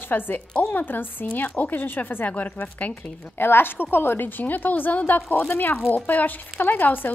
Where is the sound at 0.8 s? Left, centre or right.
Left.